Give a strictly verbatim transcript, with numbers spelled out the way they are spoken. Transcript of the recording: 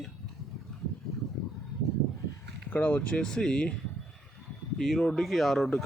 ఇక్కడ వచ్చేసి ఈ రోడ్డుకి ఆ రోడ్డు.